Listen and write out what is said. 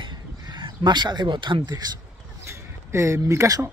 masa de votantes. En mi caso,